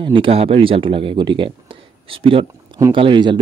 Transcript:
নিকাভাৱে ৰিজাল্টটো লাগে। গতিকে স্পীডত সোনকালে ৰিজাল্টটো।